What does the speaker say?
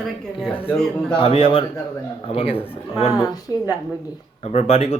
আমি আমার আমার আপনার বাড়ি।